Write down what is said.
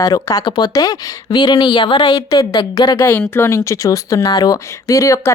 కాకపోతే వీరిని ఎవరైతే దగ్గరగా ఇంట్లో నుంచి చూస్తున్నారో వీరి యొక్క